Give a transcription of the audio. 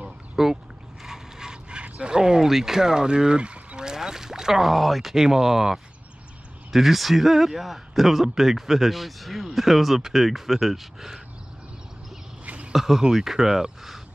Oh. Holy cow, dude. Oh, it came off. Did you see that? Yeah. That was a big fish. It was huge. That was a big fish. Holy crap.